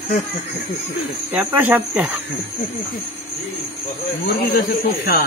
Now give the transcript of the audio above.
এত স্বাদ। মুরগি গোসের খুব স্বাদ।